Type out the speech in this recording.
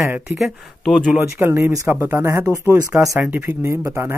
है, ठीक है। तो जूलॉजिकल नेम इसका बताना है दोस्तों, इसका साइंटिफिक नेम बताना।